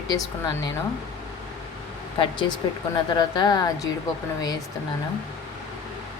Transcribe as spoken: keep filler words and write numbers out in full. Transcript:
పెట్టేసుకున్నాను నేను. కట్ చేసి పెట్టుకున్న తర్వాత జీడిపప్పును వేస్తున్నాను.